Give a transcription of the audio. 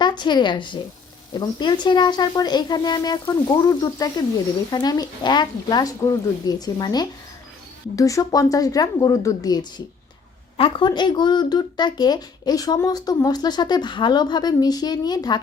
ছেড়ে আসে এবং তেল ছেড়ে আসার পর এখানে আমি এখন গরুর দুধটাকে দিয়ে দেবো। এখানে আমি 1 গ্লাস গরুর দুধ দিয়েছি, মানে 250 গ্রাম গরুর দুধ দিয়েছি। এখন এই গরুর দুধটাকে এই সমস্ত মশলার সাথে ভালোভাবে মিশিয়ে নিয়ে।